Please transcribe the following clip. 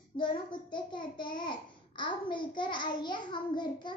दोनों कुत्ते कहते हैं, आप मिलकर आइए, हम घर का।